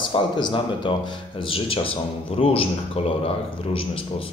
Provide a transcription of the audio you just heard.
Asfalty, znamy to z życia, są w różnych kolorach, w różny sposób.